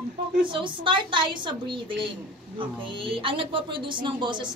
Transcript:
So, start tayo sa breathing. Okay? Ang nagpo-produce ng boses.